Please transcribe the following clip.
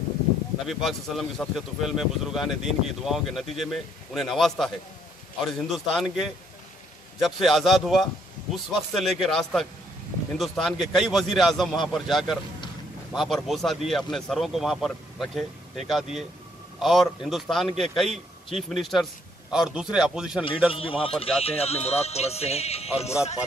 नबी पाक सल्लल्लाहु अलैहि वसल्लम के सदक़े तुफ़ैल में बुज़ुर्गान दीन की दुआओं के नतीजे में उन्हें नवाजता है। और इस हिंदुस्तान के जब से आज़ाद हुआ उस वक्त से लेकर आज तक हिंदुस्तान के कई वज़ीर आज़म वहाँ पर जाकर वहाँ पर बोसा दिए, अपने सरों को वहाँ पर रखे, टेका दिए। और हिंदुस्तान के कई चीफ मिनिस्टर्स और दूसरे अपोजिशन लीडर्स भी वहाँ पर जाते हैं, अपनी मुराद को रखते हैं और मुराद पाते।